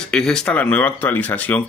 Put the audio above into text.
Es esta la nueva actualización.